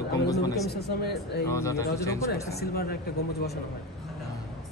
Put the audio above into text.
গম্বুজ বানাইছে। এই রওজার উপরে একটা সিলভার একটা গম্বুজ বসানো হয়।